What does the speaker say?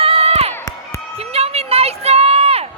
김영민 나이스!